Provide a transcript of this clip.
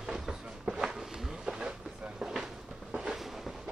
Все, извини, я занят.